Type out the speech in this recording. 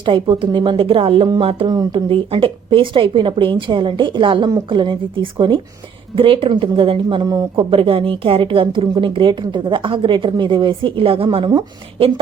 అయిపోతుంది, మన దగ్గర అల్లం మాత్రమే ఉంటుంది అంటే పేస్ట్ అయిపోయినప్పుడు ఏం చేయాలంటే ఇలా అల్లం ముక్కలు అనేది తీసుకొని గ్రేటర్ ఉంటుంది కదండి, మనము కొబ్బరి కానీ క్యారెట్ కానీ తురుముకునే గ్రేటర్ ఉంటుంది కదా, ఆ గ్రేటర్ మీద వేసి ఇలాగా మనము ఎంత